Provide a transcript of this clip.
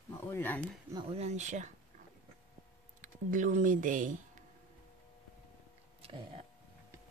Maulan. Maulan siya. Gloomy day. Kaya,